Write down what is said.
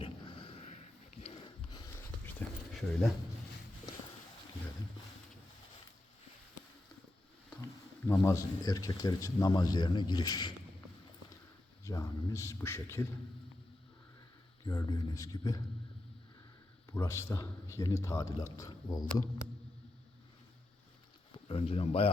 İşte şöyle girelim. Tam namaz, erkekler için namaz yerine giriş. Camimiz bu şekil. Gördüğünüz gibi burası da yeni tadilat oldu. Önceden bayağı